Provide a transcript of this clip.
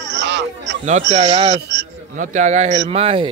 No te hagas el maje.